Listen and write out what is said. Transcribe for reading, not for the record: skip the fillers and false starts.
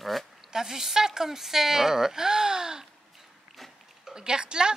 Ouais. T'as vu ça comme c'est? Ouais. Ah, regarde là.